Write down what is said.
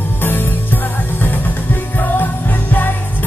Because the night.